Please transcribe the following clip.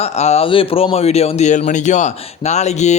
அதாவது promo video வந்து 7 மணிக்கும், நாளைக்கு.